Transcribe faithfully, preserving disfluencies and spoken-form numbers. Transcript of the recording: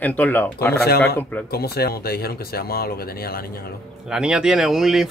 En todos lados. ¿Cómo se llama? Completo. ¿Cómo se llama? Te dijeron que se llamaba lo que tenía la niña en el ojo. La niña tiene un linfoma.